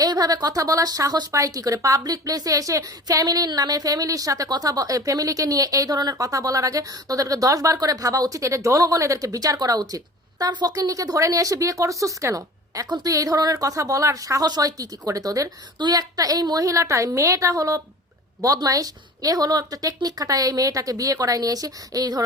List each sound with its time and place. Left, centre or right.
0.0 s a woman's voice: right